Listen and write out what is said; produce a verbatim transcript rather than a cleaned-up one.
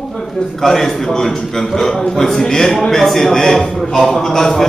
Care este Bâlciu? Pentru că consilieri P S D au făcut astfel.